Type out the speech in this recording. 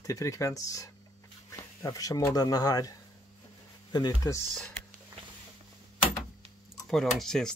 Frekvens. Derfor så må denne her benyttes. Forhåndsinnstilt.